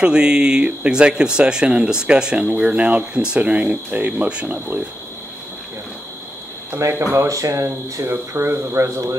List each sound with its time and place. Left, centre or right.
0.0 s speech: centre
6.8 s speech: right